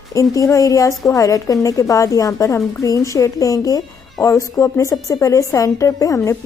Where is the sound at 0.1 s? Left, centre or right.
Left.